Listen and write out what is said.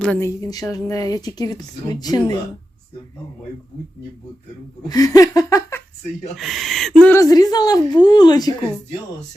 Він ще ж не, я тільки відчинила. Собі майбутній бутерброд. Це я. Ну, розрізала в булочку. Сделала.